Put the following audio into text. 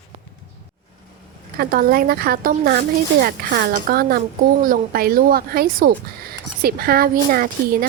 ขั้นตอนแรกนะคะ ต้มน้ำให้เดือดค่ะ แล้วก็นำกุ้งลงไปลวกให้สุก 15 วินาทีนะ